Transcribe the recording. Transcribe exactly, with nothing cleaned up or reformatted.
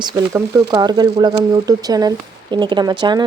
Welcome to கார்கள் உலகம் YouTube channel. இன்றைக்கி நம்ம சேனல்.